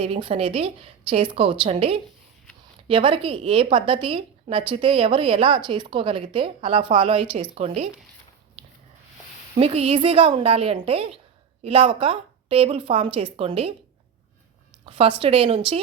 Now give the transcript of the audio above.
Savings అనేది చేసుకోవచ్చండి. ఎవరికి ఏ పద్ధతి నచ్చితే, ఎవరు ఎలా చేసుకోగలిగితే అలా ఫాలో అయ్యి చేసుకోండి. మీకు ఈజీగా ఉండాలి అంటే ఇలా ఒక టేబుల్ ఫామ్ చేసుకోండి. ఫస్ట్ డే నుంచి.